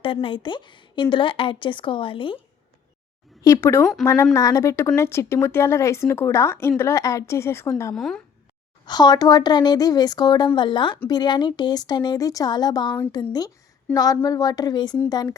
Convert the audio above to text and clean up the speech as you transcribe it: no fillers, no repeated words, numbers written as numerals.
వాటర్ని అయితే ఇందులో యాడ్ చేసుకోవాలి. ఇప్పుడు మనం నానబెట్టుకున్న చిట్టి ముత్యాల రైస్ను కూడా ఇందులో యాడ్ చేసేసుకుందాము. హాట్ వాటర్ అనేది వేసుకోవడం వల్ల బిర్యానీ టేస్ట్ అనేది చాలా బాగుంటుంది. నార్మల్ వాటర్ వేసిన దానికన్నా.